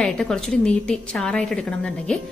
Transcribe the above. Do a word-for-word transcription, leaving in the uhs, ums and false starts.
ആയിട്ട് കുറച്ചുകൂടി നീട്ടി ചാറായിട്ട് എടുക്കണം എന്നുണ്ടെങ്കിൽ.